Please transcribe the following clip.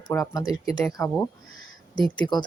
আপনাদেরকে দেখাবো দেখতে কত।